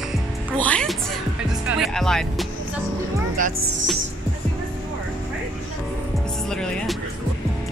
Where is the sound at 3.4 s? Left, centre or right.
Right.